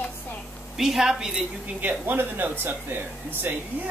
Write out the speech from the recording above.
Yes, sir. Be happy that you can get one of the notes up there and say,